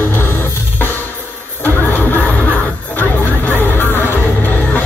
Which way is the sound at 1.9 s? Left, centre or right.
Left.